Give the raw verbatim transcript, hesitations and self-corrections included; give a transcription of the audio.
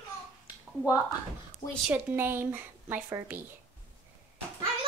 What we should name my Furby.